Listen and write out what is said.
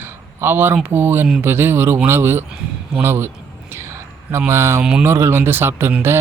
ஆவாரம் பூ என்பது ஒரு உணவு. நம்ம முன்னோர்கள் வந்து சாப்பிட்டு இருந்த.